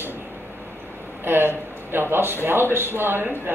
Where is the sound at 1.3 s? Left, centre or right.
Right.